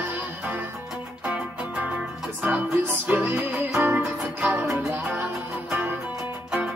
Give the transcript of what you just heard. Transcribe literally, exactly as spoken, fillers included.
Can stop this feeling, it's the color of life.